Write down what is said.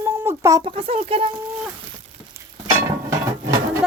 Magpapakasal ka ng. Ang